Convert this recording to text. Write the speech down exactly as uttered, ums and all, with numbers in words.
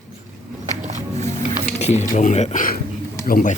โอเคลงแล้ว ลงไป